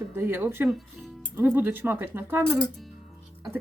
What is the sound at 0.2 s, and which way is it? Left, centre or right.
Speech, right.